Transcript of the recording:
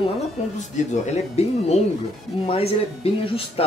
Lá na ponta dos dedos, ó, ela é bem longa, mas ela é bem ajustada.